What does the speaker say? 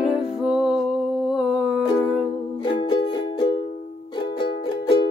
Beautiful world.